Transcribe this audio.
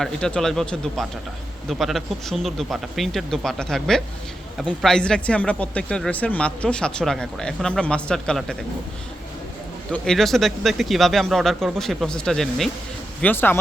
আর এটা চলে আসবে হচ্ছে দোপাট্টাটা। দোপাট্টাটা খুব সুন্দর দোপাট্টা, প্রিন্টেড দোপাট্টা থাকবে। এবং প্রাইস রাখছি আমরা প্রত্যেকটা ড্রেসের মাত্র 700 টাকা করে। এখন আমরা মাস্টার্ড কালারটা দেখব। তো এই ড্রেসটা দেখতে দেখতে কীভাবে আমরা অর্ডার করবো সেই প্রসেসটা জেনে নেই ভিউয়ার্সরা।